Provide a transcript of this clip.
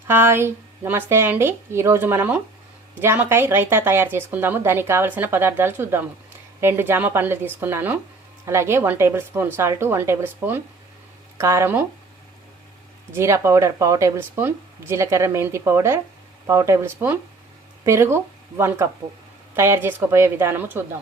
Hi, నమస్తే అండి. ఈరోజు మనము జామకాయ రైతా తయారు చేసుకుందాము. దానికి కావలసిన పదార్థాలు చూద్దాము. 2 జామ పండ్లు తీసుకున్నాను. అలాగే 1 table spoon salt, 1 table spoon కారము, జీరా పౌడర్ పావు టేబుల్ స్పూన్, జీలకర్ర మెంతి పౌడర్ పావు టేబుల్ స్పూన్, పెరుగు 1 కప్పు. తయారు చేసుకోబోయే విధానము చూద్దాం.